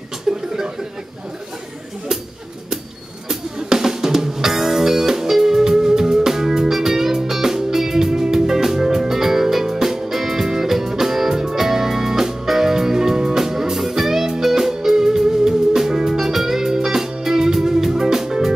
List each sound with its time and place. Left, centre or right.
0.3 s chuckle: centre
3.3 s drum: centre
8.1 s music: centre